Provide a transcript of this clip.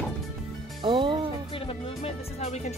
Oh. Freedom of movement. This is how we control.